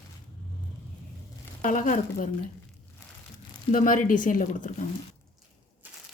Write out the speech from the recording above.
அழகாக இருக்குது பாருங்கள். இந்த மாதிரி டிசைனில் கொடுத்துருக்காங்க.